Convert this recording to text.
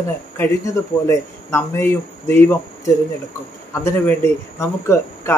കഴിഞ്ഞതുപോലെ നമ്മെയും ദൈവം തിരഞ്ഞെടുക്കും. അതിനുവേണ്ടി നമുക്ക്.